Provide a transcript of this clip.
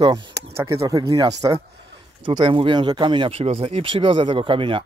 To takie trochę gliniaste. Tutaj mówiłem, że kamienia przywiozę i przywiozę tego kamienia.